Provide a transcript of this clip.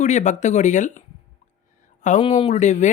கூடிய பக்த கோடிகள் அவங்கவுங்களுடைய.